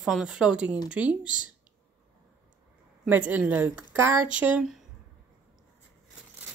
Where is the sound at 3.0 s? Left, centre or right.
Centre.